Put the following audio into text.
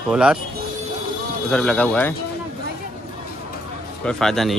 Solar उधर भी लगा हुआ है, कोई फ़ायदा नहीं।